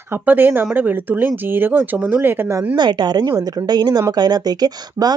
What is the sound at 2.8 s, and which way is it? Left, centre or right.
A woman's voice, right.